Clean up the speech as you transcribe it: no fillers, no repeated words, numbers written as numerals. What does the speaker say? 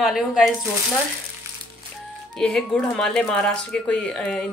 वाले हूँ गाइस रोटना। ये है गुड़, हमारे महाराष्ट्र के कोई।